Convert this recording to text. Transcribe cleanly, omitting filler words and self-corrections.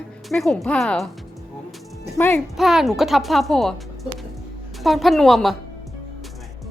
ไม่ห่มผ้าเหรอ ไม่ผ้าหนูก็ทับผ้าพ่อผ้านวมอะ